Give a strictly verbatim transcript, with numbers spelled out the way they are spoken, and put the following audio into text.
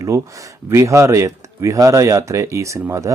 ವಿಹಾರ ವಿಹಾರ ಯಾತ್ರೆ ಈ ಸಿನಿಮಾದ.